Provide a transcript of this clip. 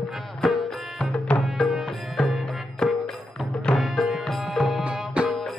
Hare. Hare Rama.